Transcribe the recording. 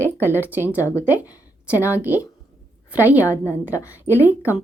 Colour change ಆಗುತ್ತೆ. ಚೆನ್ನಾಗಿ fry ಆದ ನಂತರ ಇಲ್ಲಿ.